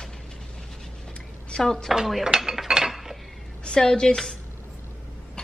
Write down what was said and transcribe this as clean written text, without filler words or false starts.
Salt's all the way over here. So just